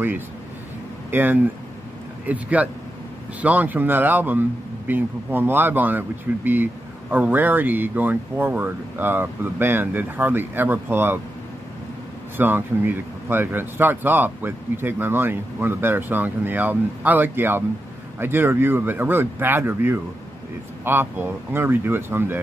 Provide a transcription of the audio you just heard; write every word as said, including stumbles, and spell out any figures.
Released. And it's got songs from that album being performed live on it, which would be a rarity going forward uh, for the band. They'd hardly ever pull out songs from Music for Pleasure. It starts off with You Take My Money, one of the better songs on the album. I like the album. I did a review of it, a really bad review. It's awful. I'm gonna redo it someday.